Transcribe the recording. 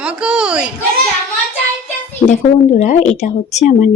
দেখো বন্ধুরা, এটা হচ্ছে আমার।